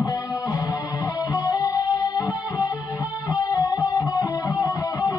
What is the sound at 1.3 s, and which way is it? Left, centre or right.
Music, left.